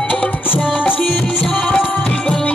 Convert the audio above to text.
चाची चाची।